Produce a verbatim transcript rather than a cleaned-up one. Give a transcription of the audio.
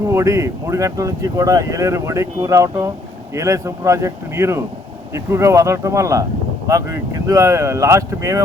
ఒడి మూడు గంటల నుంచి కూడా ఏలేరు ఒడి ఎక్కువ రావటం, ఏలేశ్వరం ప్రాజెక్టు నీరు ఎక్కువగా వదలటం వల్ల మాకు కింద లాస్ట్ మేమే.